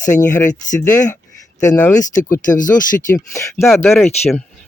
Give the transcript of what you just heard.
Синій грець іде, те на листику, те в зошиті. Да, до речі.